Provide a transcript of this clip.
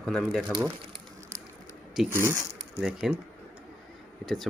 এখন আমি দেখাবো টিকলি। দেখেন, এটা হচ্ছে।